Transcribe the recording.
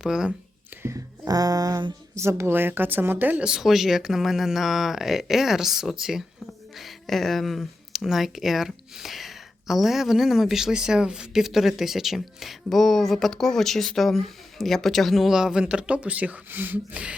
Купили. Забула, яка це модель. Схожі, як на мене, на Airs, оці Nike Air. Але вони нам обійшлися в 1500. Бо випадково чисто я потягнула в Інтертоп усіх.